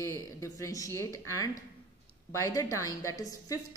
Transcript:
Differentiate, and by the time, that is fifth